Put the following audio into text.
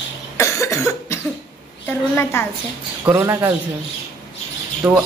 Corona काल से। Corona काल से। तो।